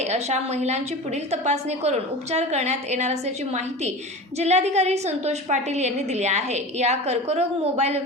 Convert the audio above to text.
अशा महिलांची पुढील तपासणी करून उपचार करण्यात येणार असल्याची माहिती जिल्हाधिकारी संतोष पाटील यांनी दिली आहे. या कर्करोग मोबाईल.